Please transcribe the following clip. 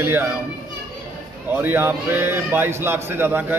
लिए आया हूँ और यहाँ पे 22 लाख से ज़्यादा का।